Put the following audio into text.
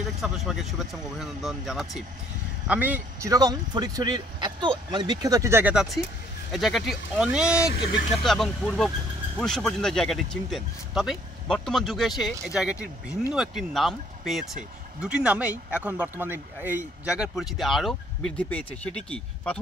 দেখছি আপনার সবাইকে শুভেচ্ছা এবং অভিনন্দন জানাচ্ছি। আমি চিটাগং ফটিকছড়ির এত মানে বিখ্যাত একটি জায়গাতে আছি। এই জায়গাটি অনেক বিখ্যাত এবং পূর্ব পুরুষ পর্যন্ত এই জায়গাটি চিনতেন। তবে বর্তমান যুগে এসে এই জায়গাটির ভিন্ন একটি নাম পেয়েছে। দুটি নামেই এখন বর্তমানে এই জায়গার পরিচিতি আরও বৃদ্ধি পেয়েছে। সেটি কি? প্রথম।